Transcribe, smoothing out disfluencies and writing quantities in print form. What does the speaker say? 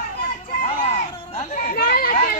Dale.